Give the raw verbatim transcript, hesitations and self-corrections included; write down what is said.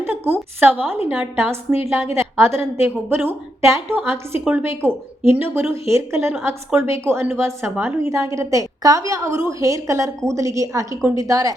ತಂಡಕ್ಕೂ ಸವಾಲಿನ ಟಾಸ್ಕ್ ನೀಡಲಾಗಿದೆ. ಅದರಂತೆ ಒಬ್ಬರು ಟ್ಯಾಟೋ ಹಾಕಿಸಿಕೊಳ್ಬೇಕು, ಇನ್ನೊಬ್ಬರು ಹೇರ್ ಕಲರ್ ಹಾಕಿಸ್ಕೊಳ್ಬೇಕು ಅನ್ನುವ ಸವಾಲು ಇದಾಗಿರುತ್ತೆ. ಕಾವ್ಯ ಅವರು ಹೇರ್ ಕಲರ್ ಕೂದಲಿಗೆ ಹಾಕಿಕೊಂಡಿದ್ದಾರೆ.